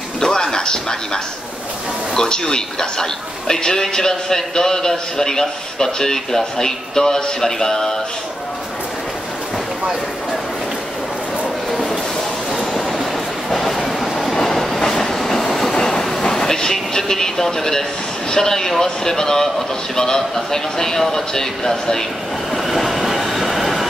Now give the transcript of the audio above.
ドアが閉まります。ご注意ください。はい、11番線ドアが閉まります。ご注意ください。ドア閉まります。はい、新宿に到着です。車内お忘れ物、落とし物なさいませんようご注意ください。